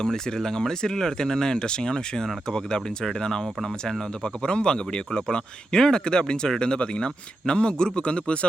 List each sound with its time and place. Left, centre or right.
0.0 s speech: centre; by 8.4 s left